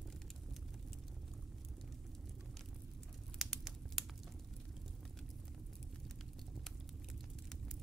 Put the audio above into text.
(no speech)